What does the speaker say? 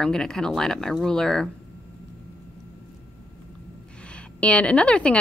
I'm going to kind of line up my ruler. And another thing